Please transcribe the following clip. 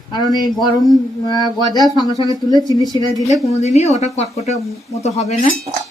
কারণ এই গরম গজা সঙ্গে সঙ্গে তুলে চিনি শিরায় দিলে কোনোদিনই ওটা কটকটে মতো হবে না।